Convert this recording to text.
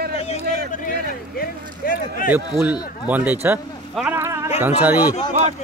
यो पुल बन्दैछ धनसरी।